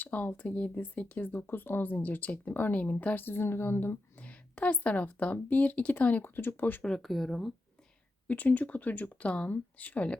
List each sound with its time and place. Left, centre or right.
0.0 s speech: left
1.3 s speech: left
3.2 s speech: left
4.2 s speech: left
6.8 s speech: centre
8.3 s speech: left